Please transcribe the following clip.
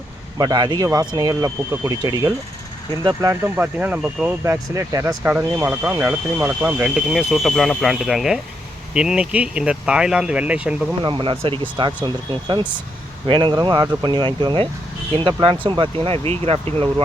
But அதிக வாசனைகளில் பூக்கக்கூடிய செடிகள். இந்த பிளான்ட்டும் பார்த்தீங்கன்னா நம்ம க்ரோ பேக்ஸ்லேயே டெரஸ் கார்டன்லேயும் வளர்க்கலாம், நிலத்துலையும் வளர்க்கலாம். ரெண்டுக்குமே சூட்டபுளான பிளான்ட்டு தாங்க. இன்றைக்கி இந்த தாய்லாந்து வெள்ளை செண்பகமும் நம்ம நர்சரிக்கு ஸ்டாக்ஸ் வந்திருக்குங்க ஃப்ரெண்ட்ஸ். வேணுங்கிறவங்க ஆர்டர் பண்ணி வாங்கிக்கோங்க. இந்த பிளான்ட்ஸும் பார்த்தீங்கன்னா வி கிராஃப்டிங்கில் உருவான.